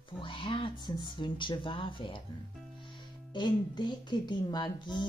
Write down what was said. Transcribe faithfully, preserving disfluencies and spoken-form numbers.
Wo Herzenswünsche wahr werden. Entdecke die Magie.